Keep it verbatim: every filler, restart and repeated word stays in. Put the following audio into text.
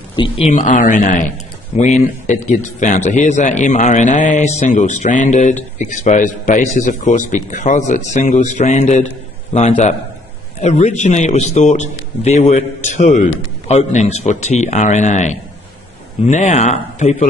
The m R N A, when it gets found. So here's our m R N A, single-stranded, exposed bases, of course, because it's single-stranded, lines up. Originally it was thought there were two openings for tRNA. Now people